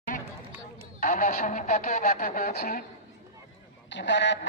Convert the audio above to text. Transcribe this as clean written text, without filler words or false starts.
আমরা সুমিতাকে মাঠে পেয়েছি। কিপার।